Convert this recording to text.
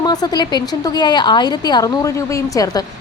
മാസത്തിലെ പെൻഷൻ തുകയായ 1600 രൂപയും ചേർത്ത്.